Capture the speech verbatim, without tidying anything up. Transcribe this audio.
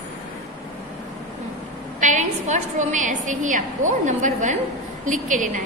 Parents first row में ऐसे ही आपको नंबर वन लिख के देना है।